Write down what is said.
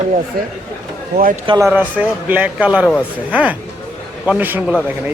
আছে, white colour আছে, black কালারও আছে। হ্যাঁ, কন্ডিশনগুলো দেখেন।